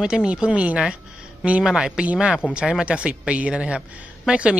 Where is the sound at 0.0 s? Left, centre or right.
Centre.